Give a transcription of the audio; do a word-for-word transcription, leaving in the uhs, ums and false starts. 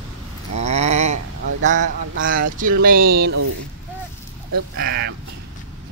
អាឲ្យដើរអត់ដើរខ្ជិលមែនអូអឹបអាប។